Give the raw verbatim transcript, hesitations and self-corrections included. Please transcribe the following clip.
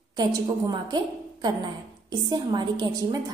कैंची को घुमा के करना है। इससे हमारी कैंची में।